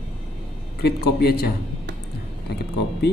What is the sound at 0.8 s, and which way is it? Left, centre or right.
Speech, left.